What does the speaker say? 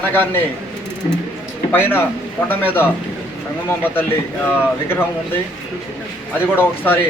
గారిని పైన కొండ మీద గంగమాంబ తల్లి విగ్రహం ఉంది. అది కూడా ఒకసారి.